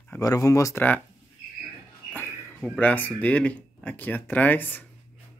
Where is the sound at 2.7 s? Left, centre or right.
Left.